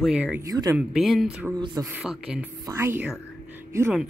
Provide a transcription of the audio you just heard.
Where you done been through the fucking fire. You done